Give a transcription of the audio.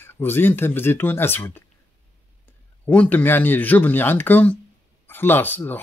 وزينتهم بزيتون أسود. وأنتم يعني الجبن اللي عندكم خلاص.